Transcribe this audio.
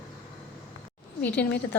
వీటిని మీరు.